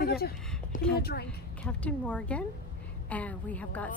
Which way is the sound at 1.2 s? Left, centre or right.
Centre.